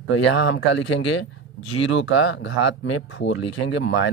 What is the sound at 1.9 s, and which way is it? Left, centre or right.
Speech, left.